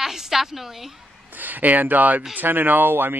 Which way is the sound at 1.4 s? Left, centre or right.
Right.